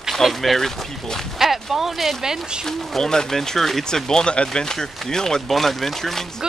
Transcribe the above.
Of married people. At Bon Adventure. Bon Adventure. It's a bon adventure. Do you know what bon adventure means?